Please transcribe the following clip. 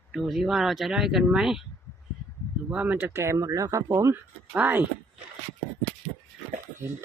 ดูสิว่าเราจะได้กันไหม หรือว่ามันจะแก่หมดแล้วครับผม ไป เห็น